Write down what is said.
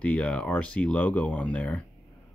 The RC logo on there.